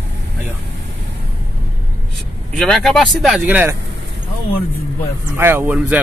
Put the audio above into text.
Aí, ó. Já vai acabar a cidade, galera. Olha o ônibus do boy aqui. Aí, ó, o ônibus é.